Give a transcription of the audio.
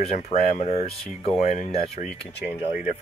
And parameters. So you go in and that's where you can change all your different